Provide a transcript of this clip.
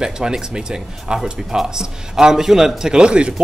Back to our next meeting for it to be passed. If you want to take a look at these reports,